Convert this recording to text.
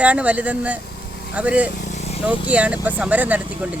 ആണ് വലുതെന്ന് അവർ നോക്കിയാണ് ഇപ്പോൾ സമരം നടത്തിക്കൊണ്ടിരിക്കുന്നത്.